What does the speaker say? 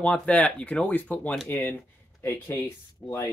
Want that, you can always put one in a case like